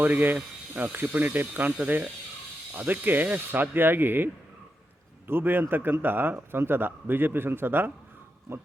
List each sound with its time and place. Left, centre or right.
0.0 s speech: right
5.3 s speech: right